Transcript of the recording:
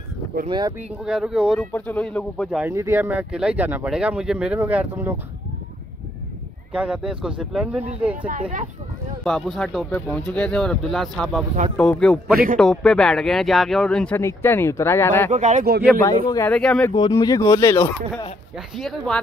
और मैं अभी इनको कह रहा हूँ कि और ऊपर चलो, ये लोग ऊपर जा ही नहीं दिया, मैं अकेला ही जाना पड़ेगा मुझे, मेरे बगैर तुम लोग क्या कहते हैं इसको जिपलाइन भी नहीं ले सकते। बाबू साहब टॉप पे पहुंच चुके थे और अब्दुल्ला साहब बाबू साहब टॉप के ऊपर ही टॉप पे बैठ गए हैं जाके, और इनसे नीचे नहीं उतरा जा रहा है। ये भाई को कह रहे कि हमें गोद, मुझे गोद ले लो। यार ये कोई बात।